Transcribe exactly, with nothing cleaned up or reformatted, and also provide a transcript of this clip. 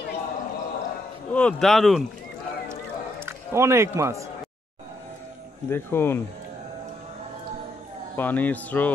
ও দারুণ, অনেক মাছ। দেখুন পানির স্রোত।